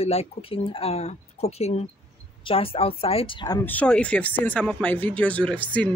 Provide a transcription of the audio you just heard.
Like cooking just outside. I'm sure if you have seen some of my videos, you would have seen.